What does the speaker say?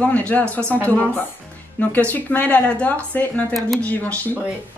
On est déjà à 60 € quoi. Donc celui que Maëlle elle adore, c'est l'interdit de Givenchy. Oui.